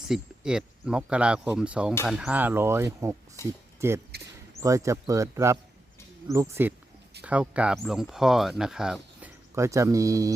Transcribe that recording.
11 มกราคม 2567 ก็จะเปิดรับ ลูกศิษย์เข้ากราบหลวงพ่อนะครับ ก็จะมี